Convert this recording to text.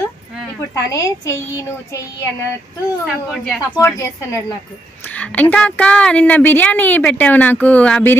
ఇప్పుడు తనే చెయ్యి నువ్వు చెయ్యి అన్నట్టు సపోర్ట్ చేస్తున్నాడు నాకు. ఇంకా అక్క నిన్న బిర్యానీ పెట్టావు నాకు, ఆ బిర్యానీ.